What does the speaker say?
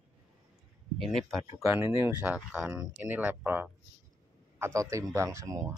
Ini badukan ini usahakan ini level atau timbang semua.